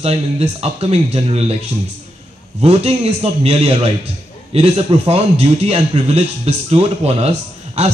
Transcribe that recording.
Time in this upcoming general elections. Voting is not merely a right. It is a profound duty and privilege bestowed upon us as